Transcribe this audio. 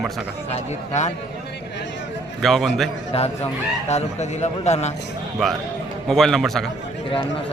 Number सांगा. साजिद खान. गाव कोणतं आहे? ढालसावंगी, तालुका जिल्हा बुलढाणा. बरं, मोबाईल नंबर सांगा. 93.